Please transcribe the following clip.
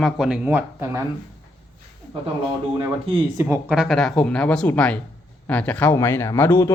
มากกว่า 1 งวด ดังนั้น ก็ต้องรอดูในวันที่ 16 กรกฎาคมนะว่าสูตรใหม่ จะเข้าไหมนะมาดูตัว